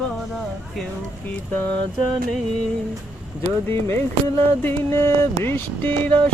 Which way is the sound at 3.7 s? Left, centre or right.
Left.